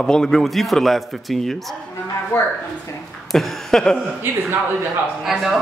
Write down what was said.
I've only been with you for the last 15 years. When I'm at work, I'm just kidding. He does not leave the house. I know.